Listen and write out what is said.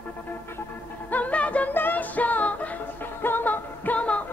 Imagination, come on, come on.